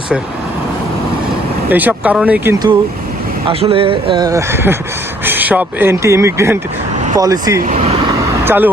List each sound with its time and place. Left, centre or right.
1.7 s speech: centre
7.6 s speech: right
8.2 s vehicle: centre